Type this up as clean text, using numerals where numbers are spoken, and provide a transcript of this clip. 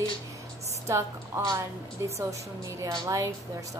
Stuck on the social media life. They're stuck.